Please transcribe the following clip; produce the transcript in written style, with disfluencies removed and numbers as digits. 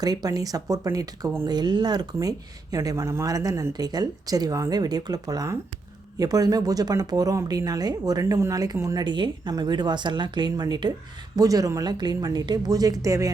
பண்ணி சப்போர்ட் பண்ணிகிட்டு இருக்கவங்க எல்லாருக்குமே என்னுடைய மனமார்ந்த நன்றிகள். சரி வாங்க வீடியோக்குள்ளே போகலாம். எப்பொழுதுமே பூஜை பண்ண போகிறோம் அப்படின்னாலே ஒரு 2-3 நாளைக்கு முன்னாடியே நம்ம வீடு வாசல்லாம் க்ளீன் பண்ணிவிட்டு, பூஜை ரூமெல்லாம் க்ளீன் பண்ணிவிட்டு, பூஜைக்கு தேவையான